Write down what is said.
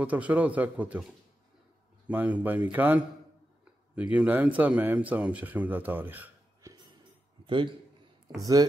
הקוטר שלו, זה הקוטר. מים באים מכאן, מגיעים לאמצע, מהאמצע ממשיכים את התהליך. אוקיי? זה.